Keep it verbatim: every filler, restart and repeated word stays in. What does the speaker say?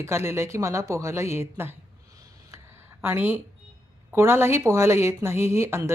स्वीकारलेलं आहे की मला पोहायला येत नाही आणि कोणालाही पोहायला येत नाही ही अंध.